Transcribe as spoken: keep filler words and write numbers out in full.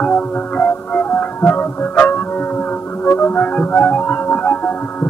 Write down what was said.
(no speech)